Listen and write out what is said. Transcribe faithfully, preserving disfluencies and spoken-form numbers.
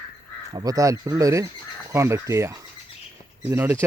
അപ്പോൾ താല്പര്യമുള്ളവർ കോണ്ടാക്ട് ചെയ്യാം. ഇതിനോട്.